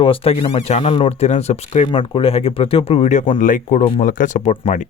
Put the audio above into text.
ಹೊಸದಾಗಿ ನಮ್ಮ ಚಾನಲ್ ನೋಡ್ತೀರಾ, ಸಬ್ಸ್ಕ್ರೈಬ್ ಮಾಡ್ಕೊಳ್ಳಿ. ಹಾಗೆ ಪ್ರತಿಯೊಬ್ಬರು ವೀಡಿಯೋಕ್ಕೆ ಒಂದು ಲೈಕ್ ಕೊಡೋ ಮೂಲಕ ಸಪೋರ್ಟ್ ಮಾಡಿ.